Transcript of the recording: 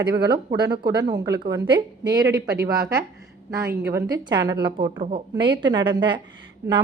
பதிவுகளும் உடனுக்குடன் உங்களுக்கு வந்து நேரடி பதிவாக நான் இங்கே வந்து சேனலில் போட்டுருவோம். நேற்று நடந்த.